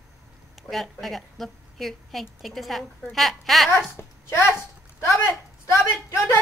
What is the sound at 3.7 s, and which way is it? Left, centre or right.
Speech, left.